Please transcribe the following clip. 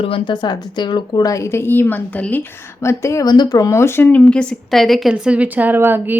ಬರುವಂಥ ಸಾಧ್ಯತೆಗಳು ಕೂಡ ಇದೆ ಈ ಮಂತಲ್ಲಿ. ಮತ್ತು ಒಂದು ಪ್ರಮೋಷನ್ ನಿಮಗೆ ಸಿಗ್ತಾ ಇದೆ ಕೆಲಸದ ವಿಚಾರವಾಗಿ.